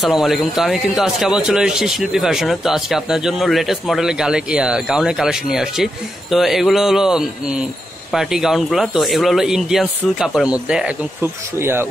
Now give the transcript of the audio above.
আসসালামু আলাইকুম। তো আমি কিন্তু আজকে আবার চলে এসেছি শিল্পী ফ্যাশনে। তো আজকে আপনার জন্য লেটেস্ট মডেলের গাউনের কালেকশন নিয়ে আসছি। তো এগুলো হলো পার্টি গাউনগুলো। তো এগুলো হলো ইন্ডিয়ান সিল্ক কাপড়ের মধ্যে একদম খুব।